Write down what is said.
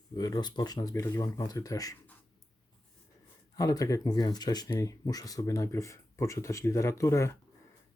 Rozpocznę zbierać banknoty też. Ale tak jak mówiłem wcześniej, muszę sobie najpierw poczytać literaturę.